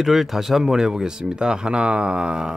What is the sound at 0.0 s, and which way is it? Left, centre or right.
Speech, centre.